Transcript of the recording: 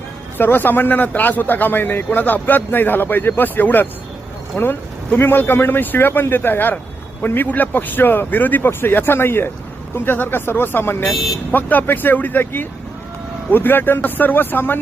सर्वसामान्यांना त्रास होता कामा नये, कोणाचा अपघात नाही झाला पाहिजे, बस एवढंच. म्हणून तुम्ही मला कमेंटमध्ये शिव्या पण देता यार, पण मी कुठल्या पक्ष, विरोधी पक्ष याचा नाही आहे, तुमच्यासारखा सर्वसामान्य आहे. फक्त अपेक्षा एवढीच आहे की उद्घाटन सर्वसामान्य.